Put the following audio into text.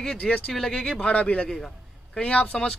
GST भी लगेगी, भाड़ा भी लगेगा। कहीं आप समझ।